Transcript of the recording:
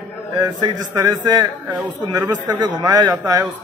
से जिस तरह से उसको निर्वस्त्र करके घुमाया जाता है।